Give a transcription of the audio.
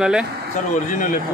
Sir, original.